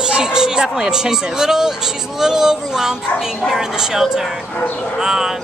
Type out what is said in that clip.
She's definitely attentive. She's a little overwhelmed being here in the shelter.